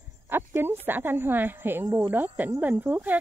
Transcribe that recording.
Ấp 9, xã Thanh Hòa, huyện Bù Đốp, tỉnh Bình Phước ha.